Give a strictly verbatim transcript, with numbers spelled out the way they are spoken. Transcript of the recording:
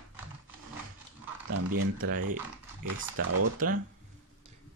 También trae esta otra.